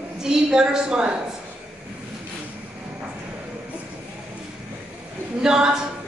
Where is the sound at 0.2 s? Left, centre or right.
Centre.